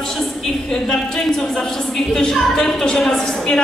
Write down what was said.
Wszystkich darczyńców, za wszystkich tych, którzy nas wspierają.